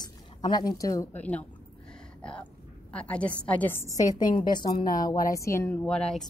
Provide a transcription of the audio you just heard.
I'm not into, I just say things based on what I see and what I